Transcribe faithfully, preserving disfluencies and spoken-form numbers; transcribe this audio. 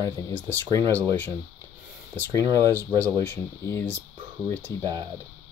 Anything is the screen resolution. The screen res- resolution is pretty bad.